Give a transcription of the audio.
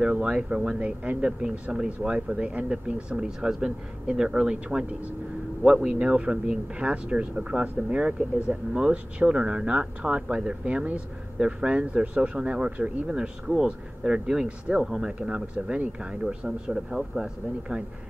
Their life, or when they end up being somebody's wife, or they end up being somebody's husband in their early 20s. What we know from being pastors across America is that most children are not taught by their families, their friends, their social networks, or even their schools that are doing still home economics of any kind or some sort of health class of any kind.